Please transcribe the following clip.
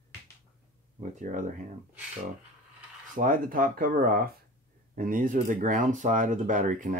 with your other hand. So slide the top cover off, and these are the ground side of the battery connector.